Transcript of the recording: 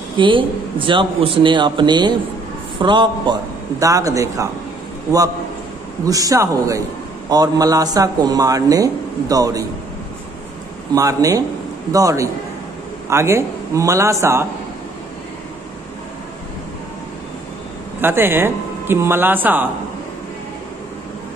कि जब उसने अपने फ्रॉक पर दाग देखा, वह गुस्सा हो गई और मलासा को मारने दौड़ी। आगे मलासा कहते हैं कि मलासा।